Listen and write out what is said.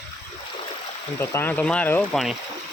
એમ તો તાણ તો મારે હો પાણી.